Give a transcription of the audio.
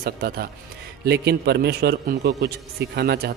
सकता था, लेकिन परमेश्वर उनको कुछ सिखाना चाहता।